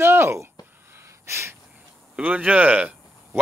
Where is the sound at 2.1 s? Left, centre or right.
Right.